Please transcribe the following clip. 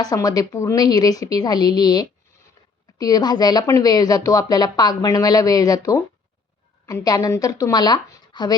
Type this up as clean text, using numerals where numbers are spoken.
तासामध्ये पूर्ण ही रेसिपी झालेली आहे. तीळ भाजायला पण वेळ जातो, आपल्याला पाक बनवायला वेळ जातो. आणि त्यानंतर तुम्हाला हवे.